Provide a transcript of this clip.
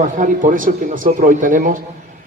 Y por eso es que nosotros hoy tenemos